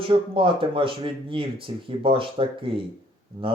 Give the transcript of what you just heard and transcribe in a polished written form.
Матимеш від німців хіба ж такий?